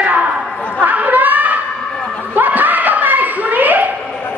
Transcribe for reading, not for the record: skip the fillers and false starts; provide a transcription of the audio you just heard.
আমরা কোথায় কোথায় শুনি।